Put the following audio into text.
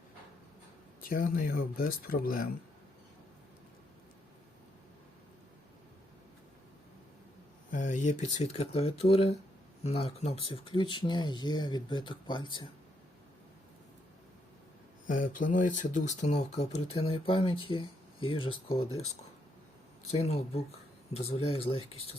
Тягне його без проблем. Є підсвітка клавіатури, на кнопці включення є відбиток пальця. Планується доустановка оперативної пам'яті і жорсткого диску. Цей ноутбук дозволяє з легкістю.